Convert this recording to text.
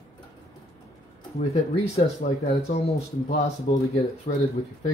With it recessed like that, it's almost impossible to get it threaded with your